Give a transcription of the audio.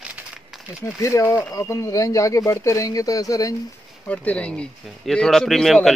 इसमें फिर अपन रेंज आगे बढ़ते रहेंगे तो ऐसा रेंज बढ़ती रहेंगी। ये थोड़ा प्रीमियम।